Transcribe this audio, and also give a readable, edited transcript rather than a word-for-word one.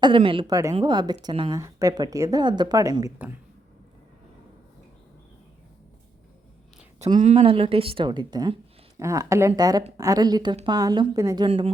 ಅದ್ರ ಮೇಲೆ ಪಾಡೆಂಗು ಆ ಬೆಚ್ಚನಂಗ ಪೇಪಟಿ ಅದು ಅದು ಪಾಡೆಂಬಿತ್ತ. ಚುಮ್ಮ ನಲ್ಲ ಟೇಸ್ಟ್ ಹೊಡಿತು. ಅಲ್ಲಂಟ ಅರ ಲೀಟರ್ ಪಾಲು ಪಿನ್ನ ಜೊಂಡು.